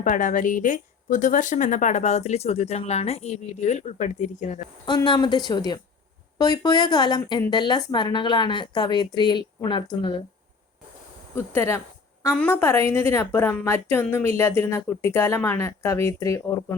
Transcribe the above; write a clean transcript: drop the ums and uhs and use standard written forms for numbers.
പാഠാവലിയിലെ പുതുവർഷം എന്ന പാഠഭാഗത്തിലെ ചോദ്യോത്തരങ്ങളാണ് ഈ വീഡിയോയിൽ ഉൾപ്പെടുത്തിയിരിക്കുന്നത്. ഒന്നാമത്തെ ചോദ്യം: പൊയ്പോയ കാലം എന്തെല്ലാം സ്മരണകളാണ് കവയിത്രിയിൽ ഉണർത്തുന്നത്? ഉത്തരം: അമ്മ പറയുന്നതിനപ്പുറം മറ്റൊന്നുമില്ലാതിരുന്ന കുട്ടിക്കാലമാണ് കവയിത്രി ഓർക്കുന്നത്.